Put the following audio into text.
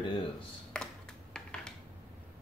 It is.